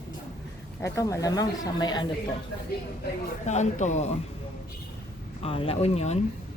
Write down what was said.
Ito malamang sa may ano to. Saan to? Ah, La Union.